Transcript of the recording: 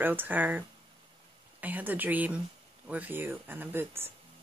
Wrote her, I had a dream with you and a bit.